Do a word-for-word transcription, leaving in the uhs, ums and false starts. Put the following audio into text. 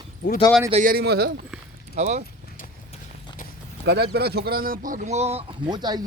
પૂરું થવાની તૈયારીમાં છે. હવે કદાચ પેલા છોકરાના પગમાં મોચ આવી.